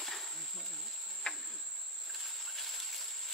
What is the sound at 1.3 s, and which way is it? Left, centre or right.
Cricket, centre.